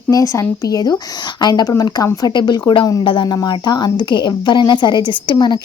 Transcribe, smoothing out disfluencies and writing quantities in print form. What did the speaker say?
Neatness అనిపించదు. And అప్పుడు మనకు కంఫర్టబుల్ కూడా ఉండదు అన్నమాట. అందుకే ఎవరైనా సరే జస్ట్ మనకి.